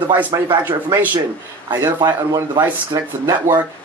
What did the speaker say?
Device manufacturer information. Identify unwanted devices connected to the network.